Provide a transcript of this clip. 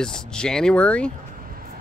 It's January.